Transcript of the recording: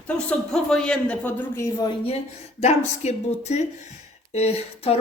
To już są powojenne, po II wojnie, damskie buty. To